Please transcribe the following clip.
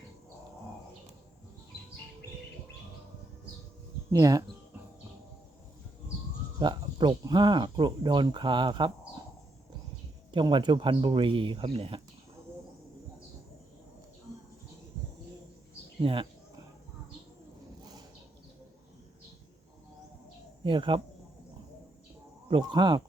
เนี่ย สระปลกห้ากรุดอนคาครับ จังหวัดสุพรรณบุรีครับเนี่ยฮะ เนี่ยครับ ปลกห้า